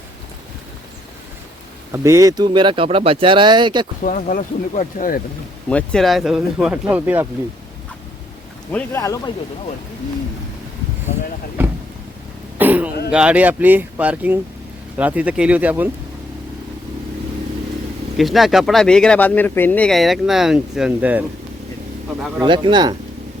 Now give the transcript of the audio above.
अबे, तू मेरा कपड़ा बचा रहा है क्या? सोना साला सोने को अच्छा रहता है. मच्छर आहे, समज वाटला होती आपली. म्हणून इकडे आलो पाहिजे होतं ना वरती बघायला खाली. गाडी आपली पार्किंग रात्री तर केली होती आपण. कृष्णा, कपड़ा भीग रहा है, बाद में पहनने का है, रखना अंदर रखना.